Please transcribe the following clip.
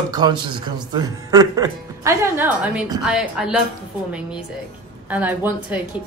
Subconscious comes through. I don't know. I mean, I love performing music and I want to keep